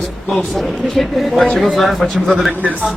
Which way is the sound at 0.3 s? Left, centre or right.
Centre.